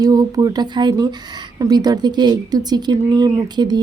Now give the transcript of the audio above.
ও পুরোটা খায়নি, ভিতর থেকে একটু চিকেন নিয়ে মুখে দিয়ে।